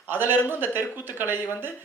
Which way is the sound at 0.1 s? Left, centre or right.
Right.